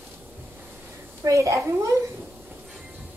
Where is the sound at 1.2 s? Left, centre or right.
Right.